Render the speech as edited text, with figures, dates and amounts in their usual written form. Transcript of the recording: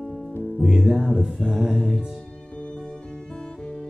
Without a fight.